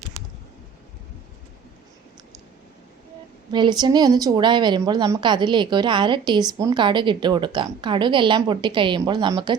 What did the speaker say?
വെളിച്ചെണ്ണ ഒന്ന് ചൂടായി വരുമ്പോൾ നമുക്കതിലേക്ക് ഒരു അര ടീസ്പൂൺ കടുക് ഇട്ട് കൊടുക്കാം. കടുകെല്ലാം പൊട്ടിക്കഴിയുമ്പോൾ നമുക്ക്